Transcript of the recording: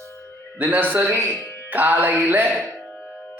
தினசரி காலையில.